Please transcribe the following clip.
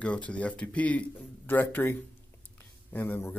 Go to the FTP directory, and then we're